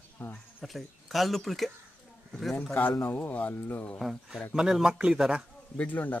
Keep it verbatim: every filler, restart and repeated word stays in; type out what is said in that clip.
అట్లా కాళ్ళు నొప్పులకే. ಕಾಲು ನೋವು, ಅಲ್ಲೂ. ಮನೇಲಿ ಮಕ್ಳಿದಾರಾ? ಬಿಡ್ಲುಂಡಾರ.